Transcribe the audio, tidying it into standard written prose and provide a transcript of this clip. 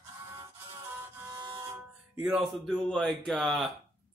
You can also do like,